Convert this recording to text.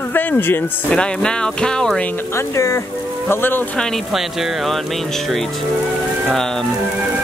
Vengeance. And I am now cowering under a little tiny planter on Main Street.